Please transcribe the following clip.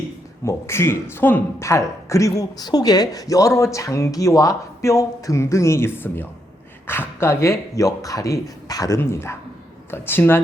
뭐 귀, 손, 발, 그리고 속에 여러 장기와 뼈 등등이 있으며 각각의 역할이 다릅니다. 그러니까 지난